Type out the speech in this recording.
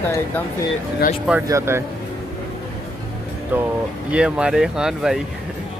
एकदम से रश पड़ जाता है। तो ये हमारे खान भाई।